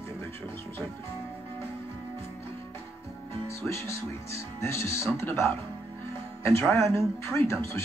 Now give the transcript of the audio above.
Make sure this one's empty. Swisher Sweets. There's just something about them. And try our new pre-dump Swisher.